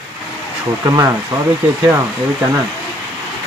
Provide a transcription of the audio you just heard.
Tshuav kawg mas, tshuav ob peb ce thiab es ua cas na?